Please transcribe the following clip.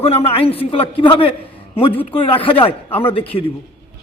আমরা আইন শৃঙ্খলা কীভাবে মজবুত করে রাখা যায় আমরা দেখিয়ে দিব।